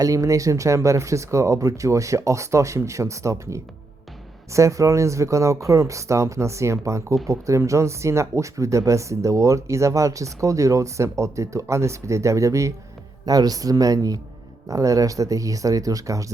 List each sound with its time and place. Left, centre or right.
0.0 s speech: right